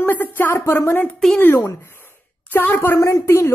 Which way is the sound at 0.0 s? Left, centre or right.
Left.